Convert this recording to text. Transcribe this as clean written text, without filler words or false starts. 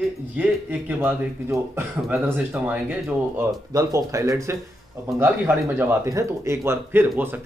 ये एक के बाद एक जो वेदर सिस्टम आएंगे जो गल्फ ऑफ थाईलैंड से बंगाल की खाड़ी में जब आते हैं तो एक बार फिर वो।